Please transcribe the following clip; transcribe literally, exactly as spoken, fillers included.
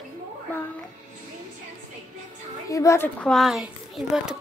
Bye. He's about to cry. He's about to.